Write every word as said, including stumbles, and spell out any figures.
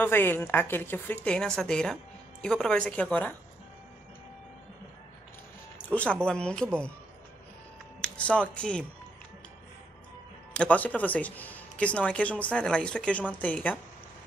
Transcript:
Provei ele, aquele que eu fritei na assadeira. E vou provar esse aqui agora. O sabor é muito bom. Só que eu posso dizer pra vocês que isso não é queijo mussarela, isso é queijo manteiga.